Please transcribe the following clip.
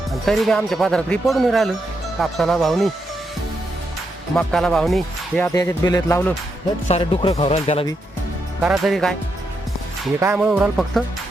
आणि तरी बी आमच्या पदरात काही पडून नाही राहिलं. कापसाला भाव नाही, मक्काला भाव नाही. हे आता याच्यात बेलेत लावलं, हे सारे डुकरं खाऊ राहिले त्याला बी. करा तरी काय? हे काय मुळे राहिलं फक्त.